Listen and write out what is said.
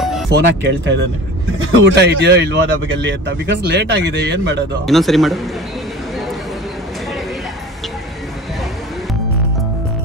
ಫೋನಾಗಿ ಕೇಳ್ತಾ ಇದ್ದಾನೆ ಊಟ ಇದೆಯೋ ಇಲ್ವೋ ನಮಗಲ್ಲಿ ಅಂತ, because late ಆಗಿದೆ, ಏನ್ ಮಾಡೋದು. ಇನ್ನೊಂದ್ಸರಿ ಮಾಡು.